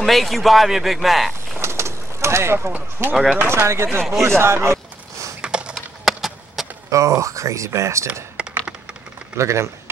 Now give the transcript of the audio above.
Make you buy me a Big Mac. Hey. Okay. I'm trying to get this boy side. Oh, crazy bastard. Look at him.